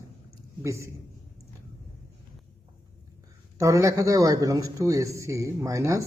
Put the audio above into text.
BC। তাহলে লেখা যায় y belongs to AC minus।